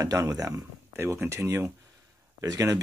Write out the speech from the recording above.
Done with them. They will continue. There's going to